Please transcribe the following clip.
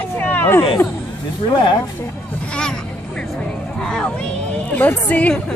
Okay, just relax. Let's see.